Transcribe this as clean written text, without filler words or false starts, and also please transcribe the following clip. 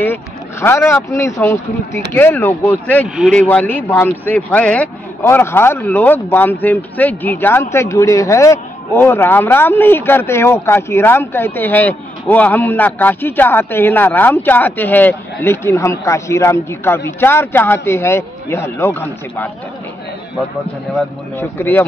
हर अपनी संस्कृति के लोगों से जुड़े वाली बामसेफ है और हर लोग बामसेफ से जी जान से जुड़े हैं। वो राम राम नहीं करते हैं, वो काशी राम कहते हैं। वो हम ना काशी चाहते हैं ना राम चाहते हैं, लेकिन हम काशी राम जी का विचार चाहते हैं। यह लोग हमसे बात करते हैं। बहुत बहुत धन्यवाद। शुक्रिया।